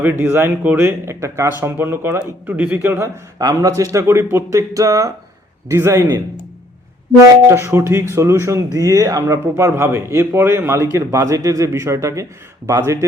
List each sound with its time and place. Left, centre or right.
0.0 s a man's voice: right
3.5 s a man's voice: right
4.0 s speech: right
4.7 s a man's voice: right
5.7 s a man's voice: right
7.4 s a man's voice: right
9.9 s a man's voice: right